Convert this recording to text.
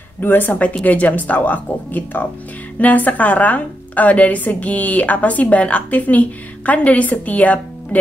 2-3 jam setahu aku gitu. Nah, sekarang dari segi apa sih bahan aktif nih, kan dari setiap